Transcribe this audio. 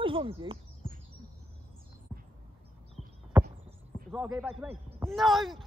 What's wrong with you? As well, get back to me. No!